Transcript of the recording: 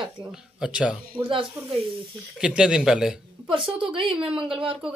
आती हूँ। अच्छा। गुरदासपुर गई हुई थी। कितने दिन पहले? परसों तो गई मैं, मंगलवार को।